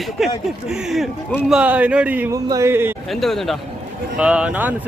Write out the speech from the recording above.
ಮುಂಬೈ ನೋಡಿ, ಮುಂಬೈ. ಎಂತ ಗೊತ್ತುಂಟಾ? ನಾನು.